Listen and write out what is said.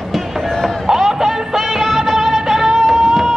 汚染水が流れてる。